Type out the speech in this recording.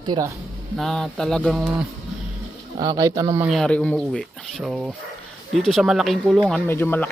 Tira na talagang kahit anong mangyari umuwi. So dito sa malaking kulungan, medyo malaki.